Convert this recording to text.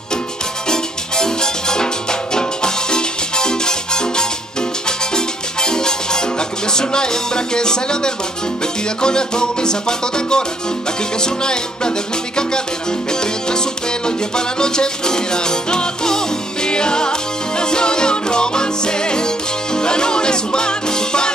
La cumbia es una hembra que salió del mar, vestida con el fuego, mis zapatos de coral. La cumbia es una hembra de rítmica cadera, entre su pelo lleva la noche entera. La cumbia nació de un romance, la luna es su madre, su padre.